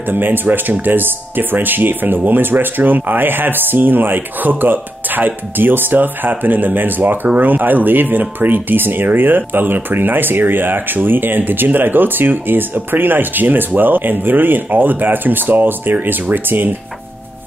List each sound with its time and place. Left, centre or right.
0.1 s speech: right